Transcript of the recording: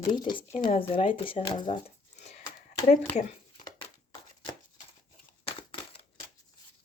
Бійтесь і не озирайтеся назад. Рибки.